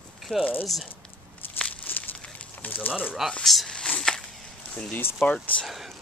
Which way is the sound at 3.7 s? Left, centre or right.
Centre.